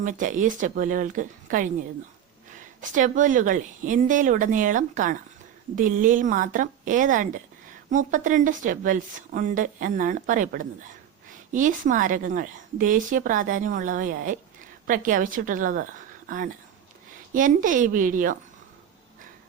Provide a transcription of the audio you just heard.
നിർമ്മിച്ച ഈ സ്റ്റെപ്പ് വെല്ലുകൾക്ക് കഴിഞ്ഞിരുന്നു. സ്റ്റെപ്പ് വെല്ലുകൾ ഇന്ത്യയിലുടനീളം കാണാം. ദില്ലിയിൽ മാത്രം ഏതാണ്ട് 32 സ്റ്റെപ്പ് വെൽസ് ഉണ്ട് എന്നാണ് പറയപ്പെടുന്നത്. ഈ സ്മാരകങ്ങൾ ദേശീയ പ്രാധാന്യമുള്ളവയായി പ്രഖ്യാപിച്ചിട്ടുള്ളത് ആണ്. എന്റെ ഈ വീഡിയോ.